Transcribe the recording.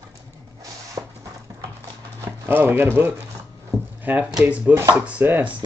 Oh, we got a book. Half case book success.